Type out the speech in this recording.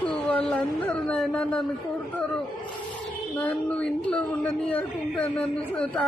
వాళ్ళందరూ నైనా నన్ను కొడతారు, నన్ను ఇంట్లో ఉండనీయకుండా నన్ను.